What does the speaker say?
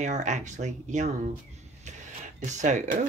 They are actually young. So, oh,